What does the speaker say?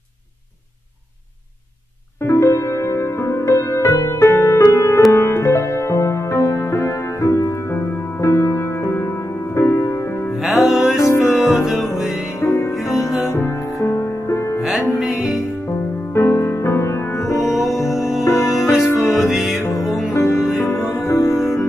L is for the way you look at me. O is for the only one.